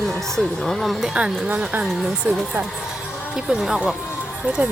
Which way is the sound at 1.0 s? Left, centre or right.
Centre.